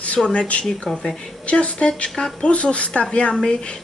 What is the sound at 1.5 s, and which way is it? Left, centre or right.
A woman's voice, left.